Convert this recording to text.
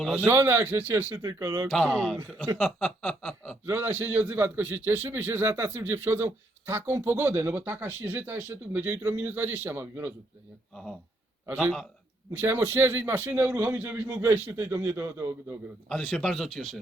A żona jak się cieszy tylko, no. Tak. Żona się nie odzywa, tylko się cieszymy się, że tacy ludzie przychodzą w taką pogodę, no bo taka śnieżyca jeszcze tu będzie, jutro minus 20 ma być mrozu tutaj, nie? Aha. A że musiałem odśnieżyć maszynę, uruchomić, żebyś mógł wejść tutaj do mnie do ogrodu. Ale się bardzo cieszę.